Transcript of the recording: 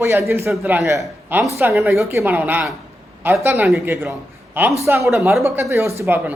போய் அஞ்சலி செலுத்துகிறாங்க. ஆம்ஸ்ட்ராங் என்ன யோக்கியமானவனா? அதைத்தான் நாங்கள் கேட்குறோம். ஆம்ஸ்ட்ராங்கோட மறுபக்கத்தை யோசித்து பார்க்கணும்.